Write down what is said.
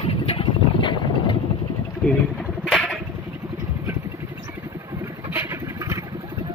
(no speech)